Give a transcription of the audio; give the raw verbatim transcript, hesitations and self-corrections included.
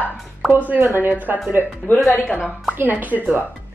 香水は何を使ってる？ブルガリかな。好きな季節は？